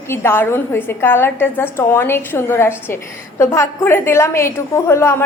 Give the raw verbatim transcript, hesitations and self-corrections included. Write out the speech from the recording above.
কি দারুণ হয়েছে, কালারটা জাস্ট অনেক সুন্দর আসছে। তো ভাগ করে দিলাম, এইটুকু হলো আমার।